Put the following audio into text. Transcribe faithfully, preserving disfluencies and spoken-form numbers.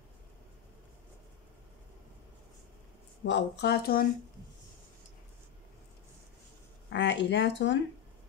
وأوقات عائلات.